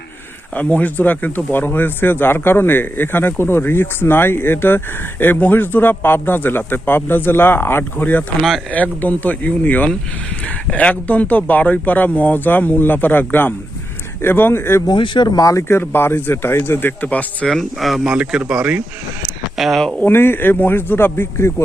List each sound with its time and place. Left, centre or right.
0.5 s speech: left
8.4 s speech: centre
8.7 s a man's voice: left
17.0 s a man's voice: left
17.5 s speech: centre
18.0 s a man's voice: centre
19.5 s speech: centre
20.1 s speech: left